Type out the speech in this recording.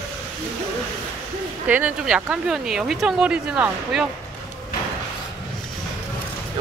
대는 좀 약한 편이에요. 휘청거리지는 않고요.